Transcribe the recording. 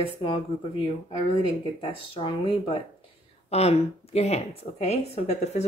A small group of you. I really didn't get that strongly, but your hands, okay? So we've got the